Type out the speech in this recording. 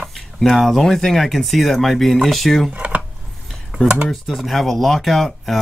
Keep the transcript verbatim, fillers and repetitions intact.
Now, the only thing I can see that might be an issue, reverse doesn't have a lockout. Uh,